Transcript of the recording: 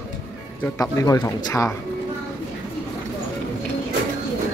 就搭呢個去塘叉。